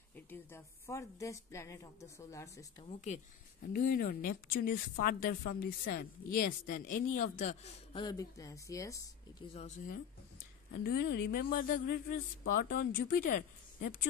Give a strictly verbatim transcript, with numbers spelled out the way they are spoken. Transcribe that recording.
It is the furthest planet of the solar system. Okay, and do you know Neptune is farther from the sun? Yes, than any of the other big planets. Yes, it is also here. And do you know, remember the Great Red Spot on Jupiter? Neptune.